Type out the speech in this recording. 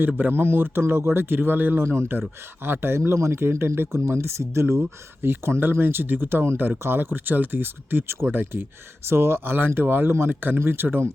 మీరు బ్రహ్మ ముహూర్తంలో కూడా గిరివలయంలోనే ఉంటారు. ఆ టైంలో మనకి ఏంటంటే కొంతమంది సిద్ధులు ఈ కొండల మించి దిగుతూ ఉంటారు కాలకృత్యాలు తీర్చుకోవడానికి. సో అలాంటి వాళ్ళు మనకి కనిపించడం.